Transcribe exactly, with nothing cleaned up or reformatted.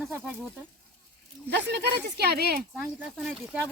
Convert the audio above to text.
नसाय पाहिजे होतं. दसमी करायचीच की अबे. सांगितलं असतं नाही ते.